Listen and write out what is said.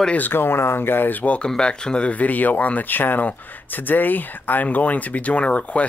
What is going on, guys? Welcome back to another video on the channel. Today I'm going to be doing a request.